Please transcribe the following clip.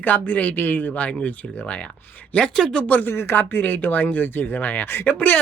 Copy right வாங்கி வச்சுருக்கிறாயா? எச்ச துப்புறதுக்கு copy right வாங்கி வச்சுருக்கிறாயா? எப்படி?